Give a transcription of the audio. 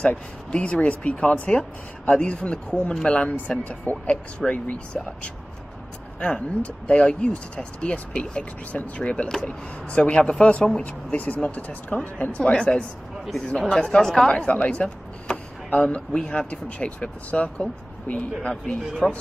So these are ESP cards here. These are from the Corman Milan Center for X-ray Research. And they are used to test ESP, extrasensory ability. So we have the first one, which this is not a test card, hence why it says this is not a test card. We'll come back to that later. We have different shapes. We have the circle, we have the cross,